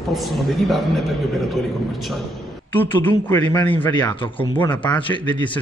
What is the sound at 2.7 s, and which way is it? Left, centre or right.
Speech, centre.